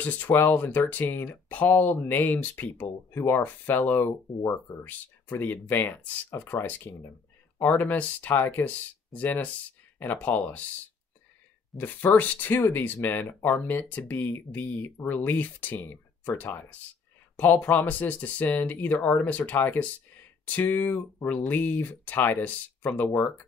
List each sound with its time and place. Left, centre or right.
0.0 s speech: left
4.8 s speech: left
11.7 s speech: left